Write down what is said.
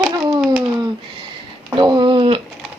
Nung